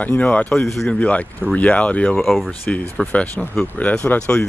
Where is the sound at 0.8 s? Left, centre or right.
Left.